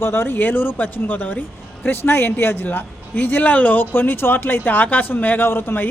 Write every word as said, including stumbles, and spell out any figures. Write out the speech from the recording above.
గోదావరి, ఏలూరు, పశ్చిమ గోదావరి, కృష్ణా, ఎన్టీఆర్ జిల్లా. ఈ జిల్లాల్లో కొన్ని చోట్ల అయితే ఆకాశం మేఘావృతమై.